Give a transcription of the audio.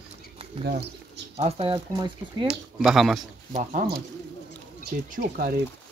Da. Asta e, cum ai spus că e? Bahamas. Bahamas? Ce cioc are.